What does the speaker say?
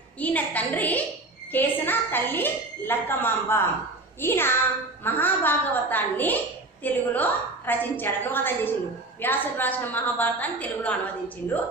ఈయన తండ్రి కేసన, తల్లి లక్కమాంబ. ఈయన మహాభాగవతాన్ని తెలుగులో రచించాడు, అనువాదం చేసిండు. వ్యాసుడు రాసిన మహాభారతాన్ని తెలుగులో అనువదించిండు.